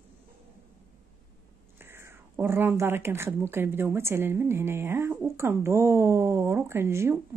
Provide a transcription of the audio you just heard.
والراندا راه كنخدمو كنبداو مثلا من هنايا وكندورو كنجيو.